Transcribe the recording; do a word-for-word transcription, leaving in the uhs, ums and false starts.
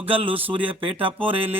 గల్లు సూర్యపేట పోరేలే.